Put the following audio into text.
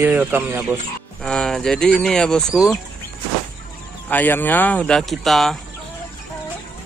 Rekamnya bos. Nah, jadi ini ya bosku, ayamnya udah kita.